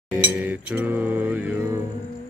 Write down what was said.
To you.